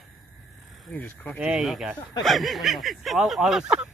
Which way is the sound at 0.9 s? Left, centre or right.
Centre.